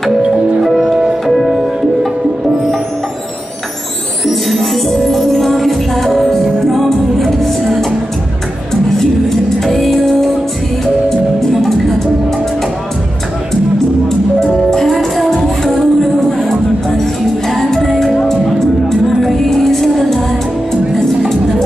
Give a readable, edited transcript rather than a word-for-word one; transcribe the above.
I took the supermarket flowers from the windowsill. I threw the day old tea from the cup. Packed up the photo album Matthew had made, memories of a life that's been.